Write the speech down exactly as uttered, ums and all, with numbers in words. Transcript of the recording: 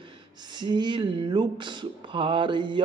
She looks for.